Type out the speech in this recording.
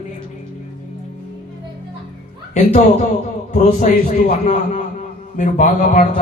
ఎంతో ప్రోత్సహిస్తూ, అన్న మీరు బాగా పాడతారు.